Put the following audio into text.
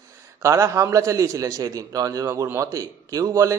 কারা হামলা চালিয়েছিলেন সেই দিন? রঞ্জনবাবুর মতে কেউ বলেন।